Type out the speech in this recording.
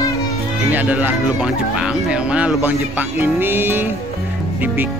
Ini adalah lubang Jepang, yang mana lubang Jepang ini dibikin.